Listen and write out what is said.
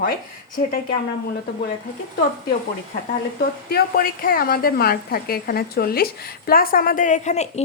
হয় সেটাকে আমরা মূলত বলে থাকি তত্ত্বীয় পরীক্ষা। তাহলে তত্ত্বীয় পরীক্ষায় আমাদের মার্ক থাকে এখানে 40, প্লাস আমাদের এখানে।